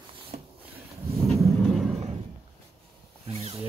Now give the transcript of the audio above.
And at the